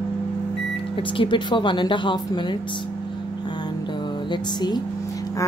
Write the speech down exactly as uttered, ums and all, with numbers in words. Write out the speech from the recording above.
Let's keep it for one and a half minutes and uh, let's see.